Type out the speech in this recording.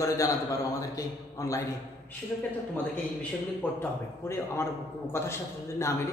করে জানাতে পারো আমাদেরকে অনলাইনে। সেসব ক্ষেত্রে তোমাদেরকে এই বিষয়গুলি পড়তে হবে, পড়ে আমার কথার সাথে যদি না মিলে।